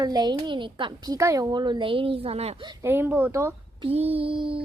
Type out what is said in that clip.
Rain이니까 비가 영어로 rain이잖아요. Rainbow도 비.